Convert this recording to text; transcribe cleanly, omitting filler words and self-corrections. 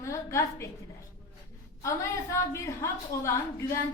Gasp ettiler. Anayasal bir hak olan güven.